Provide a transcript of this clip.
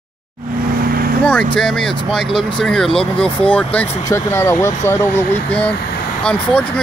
Good morning, Tammy. It's Mike Livingston here at Loganville Ford. Thanks for checking out our website over the weekend. Unfortunately,